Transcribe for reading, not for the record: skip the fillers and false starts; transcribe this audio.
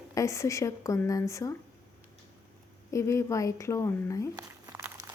S shape కుందన్స్, ఇవి వైట్లో ఉన్నాయి.